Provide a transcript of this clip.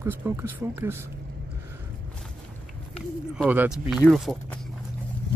Focus, focus, focus. Oh, that's beautiful.